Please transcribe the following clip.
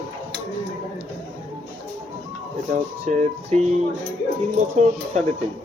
এটা হচ্ছে 3 বছর 3.5।